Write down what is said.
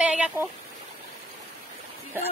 Aku.